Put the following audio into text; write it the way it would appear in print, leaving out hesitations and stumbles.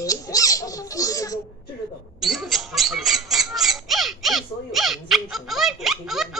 40分钟，甚至等1个小时才有一。所有曾经承担过 KTM。